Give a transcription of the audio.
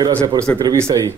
Gracias por esta entrevista y